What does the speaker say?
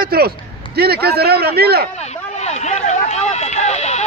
Metros. Tiene que cerrar Abraham Mila.